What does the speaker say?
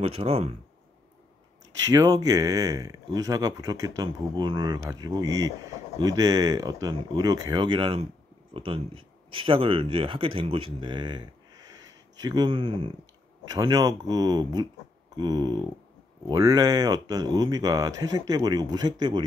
것처럼 지역에 의사가 부족했던 부분을 가지고 이 의대 어떤 의료 개혁이라는 어떤 시작을 이제 하게 된 것인데, 지금 전혀 원래 어떤 의미가 퇴색돼 버리고 무색돼 버리고.